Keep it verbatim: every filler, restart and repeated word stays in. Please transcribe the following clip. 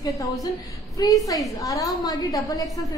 Thousand free size ಆರಾಮಾಗಿ double XL.